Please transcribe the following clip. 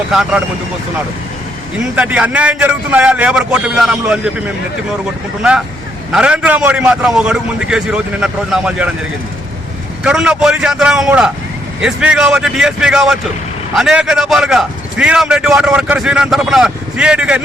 Contract ముందుకు వస్తున్నాడు. ఇంతటి అన్యాయం జరుగుతున్నాయా లేబర్ కోర్టు విధానంలో అని చెప్పి మేము నెత్తి నోరు కొట్టుకుంటున్నా నరేంద్ర మోడీ మాత్రం ఒక అడుగు ముందుకేసి ఈ రోజు నిన్నటి రోజున అమలు చేయడం జరిగింది. ఇక్కడున్న పోలీస్ యంత్రాంగం కూడా ఎస్పీ కావచ్చు, డిఎస్పీ కావచ్చు, అనేక దఫాలుగా Sriram Reddy water workers union తరఫున సిఐటియుగా.